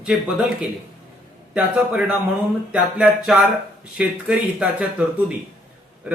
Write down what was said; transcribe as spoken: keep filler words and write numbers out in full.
जे बदल केले, त्याचा परिणाम म्हणून त्यातल्या चार शेतकरी हिताच्या तरतुदी.